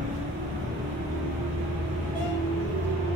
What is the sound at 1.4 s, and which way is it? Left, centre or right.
Vehicle, right.